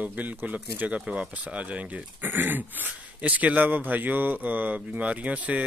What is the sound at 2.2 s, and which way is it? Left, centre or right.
A man's voice, right.